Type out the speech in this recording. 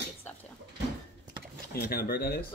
Good stuff too. You know what kind of bird that is?